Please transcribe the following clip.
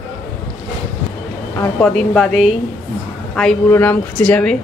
আর কদিন বাদেই আইবুড়ো নাম খুঁজে যাবে।